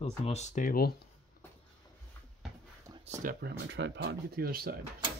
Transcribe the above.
Feels the most stable. Step around my tripod to get to the other side.